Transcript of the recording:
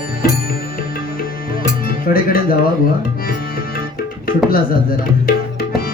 कडेकडेन जावा बुवा, सुटला असाल जरा.